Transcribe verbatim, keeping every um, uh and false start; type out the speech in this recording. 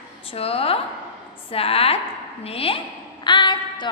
છ, સાત ને આઠ. તો.